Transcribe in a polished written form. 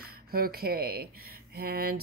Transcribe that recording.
Okay, and